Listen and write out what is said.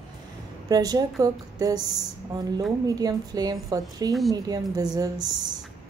Pressure cook this on low medium flame for 3 medium whistles.